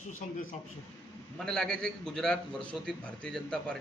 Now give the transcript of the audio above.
શું સંદેશ આપશો? મને લાગે છે કે ગુજરાત વર્ષોથી ભારતીય જનતા પાર્ટી.